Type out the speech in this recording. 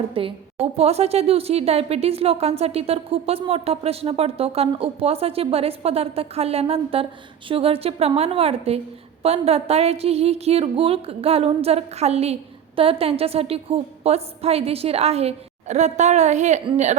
उपवासाच्या दिवशी डायबिटीज लोकांसाठी तर खूपच मोठा प्रश्न पडतो, कारण उपवासाचे बरेच पदार्थ खाल्ल्यानंतर शुगरचे प्रमाण वाढते. पण रताळ्याची ही खीर गूळ घालून जर खाल्ली तर त्यांच्यासाठी खूपच फायदेशीर आहे. रताळं हे.